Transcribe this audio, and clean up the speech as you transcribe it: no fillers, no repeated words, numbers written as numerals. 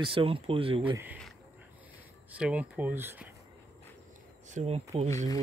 Seven poles away. Seven poles. Seven poles away.